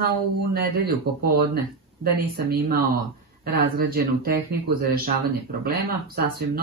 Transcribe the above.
U nedelju popodne. Da nisam imao razrađenu tehniku za rešavanje problema, sasvim.